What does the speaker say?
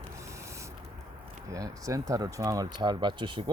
예, 센터를 중앙을 잘 맞추시고.